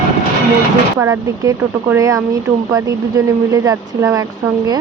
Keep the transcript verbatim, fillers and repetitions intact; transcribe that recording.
মসজিদ পাড়ার দিকে টোটো করে আমি টুম্পাদি দুজনে মিলে যাচ্ছিলাম একসঙ্গে।